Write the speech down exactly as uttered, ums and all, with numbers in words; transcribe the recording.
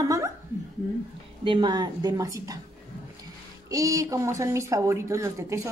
Mamá? Uh-huh. De, ma, de masita. Y como son mis favoritos los de queso.